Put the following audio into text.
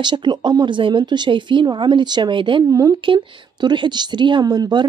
شكله قمر زي ما أنتم شايفين، وعملت شمعدان ممكن تروحي تشتريها من بره.